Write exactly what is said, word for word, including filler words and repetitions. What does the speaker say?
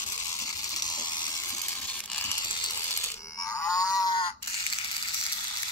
(no speech)